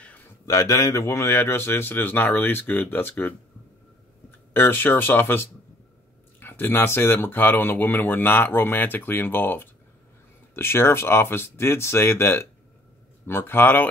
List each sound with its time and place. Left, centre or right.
0.5 s speech: left
0.8 s speech: left
4.6 s speech: left